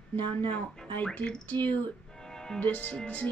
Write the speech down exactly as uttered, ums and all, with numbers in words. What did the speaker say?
Now, no, I did do this.